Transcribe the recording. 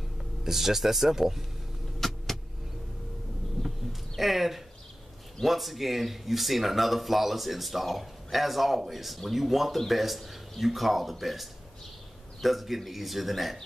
It's just that simple. And once again, you've seen another flawless install. As always, when you want the best, you call the best. Doesn't get any easier than that.